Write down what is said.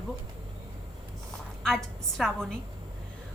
আজ শ্রাবণী।